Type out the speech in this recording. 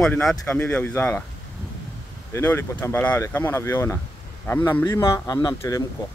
Lina hati kamili ya wizara. Eneo lipo tambarare kama unavyoona, hamna mlima, hamna mteremko.